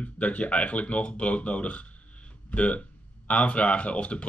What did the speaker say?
Dat je eigenlijk nog broodnodig de aanvragen of de